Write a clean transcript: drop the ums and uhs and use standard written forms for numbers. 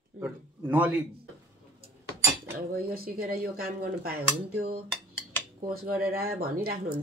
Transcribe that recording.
नली। अब यो सिकेर यो काम गर्नु पाए हुन्थ्यो, कोर्स गरेर भनिराख्नु।